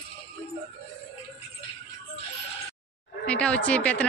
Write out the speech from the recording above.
ଏଇଟା ହଉଛି।